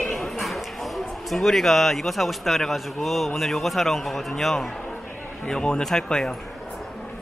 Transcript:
둥글이가 이거 사고 싶다 그래가지고 오늘 요거 사러 온 거거든요. 요거 오늘 살 거예요.